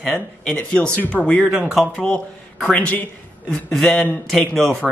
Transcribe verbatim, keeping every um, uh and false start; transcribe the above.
ten and it feels super weird, uncomfortable, cringy, then take no for